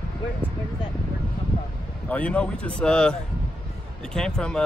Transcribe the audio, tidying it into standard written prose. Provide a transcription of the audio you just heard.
Where does that word come from? Oh, you know, we just, it came from